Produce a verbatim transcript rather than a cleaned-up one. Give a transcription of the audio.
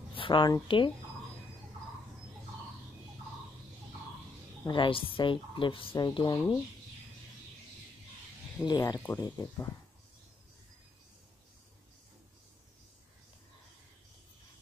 ফ্রন্টে right side left সাইডে আমি লেয়ার করে দেব।